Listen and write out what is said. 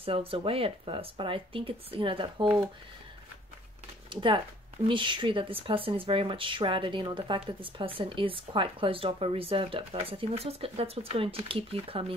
Themselves away at first. But I think it's, you know, that mystery that this person is very much shrouded in, or the fact that this person is quite closed off or reserved at first. I think that's what's going to keep you coming.